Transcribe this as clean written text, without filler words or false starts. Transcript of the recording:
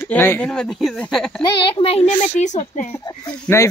एक दिन में 30 है। नहीं, एक महीने में 30 होते हैं। नहीं।